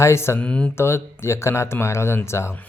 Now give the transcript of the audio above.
आहे संत एकनाथ महाराजांचा.